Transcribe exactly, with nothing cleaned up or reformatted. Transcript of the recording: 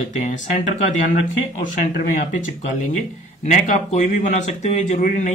लेते हैं। सेंटर का ध्यान रखें और सेंटर में यहाँ पे चिपका लेंगे। नेक आप कोई भी बना सकते हो, ये जरूरी नहीं।